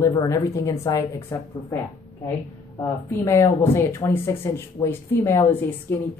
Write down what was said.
Liver and everything inside except for fat, okay? Female, we'll say a 26-inch waist female is a skinny.